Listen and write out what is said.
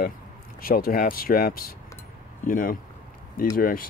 Shelter half straps, you know, these are actually